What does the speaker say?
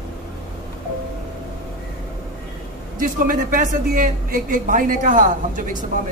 जिसको मैंने पैसे दिए, एक भाई ने कहा, हम जब एक सभा में।